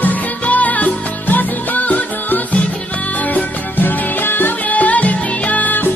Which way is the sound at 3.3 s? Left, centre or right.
Left.